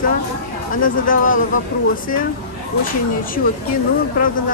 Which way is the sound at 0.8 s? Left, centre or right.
Left.